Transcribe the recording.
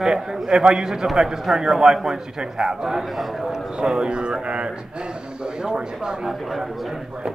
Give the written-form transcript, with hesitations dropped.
If I use its effect this turn, your life points, you take half. So you're at 26.